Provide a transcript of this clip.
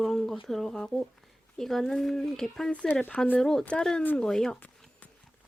거 들어가고 이거는 이렇게 판스를 반으로 자른 거예요.